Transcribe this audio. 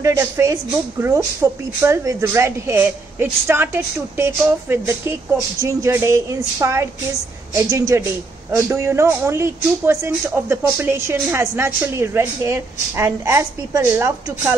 A Facebook group for people with red hair. It started to take off with the kick of Ginger Day, inspired Kiss a Ginger Day. Do you know only 2% of the population has naturally red hair, and as people love to color